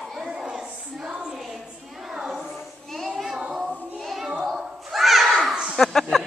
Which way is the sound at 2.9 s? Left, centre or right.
Centre.